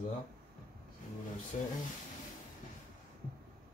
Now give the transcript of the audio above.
That. See what I'm saying?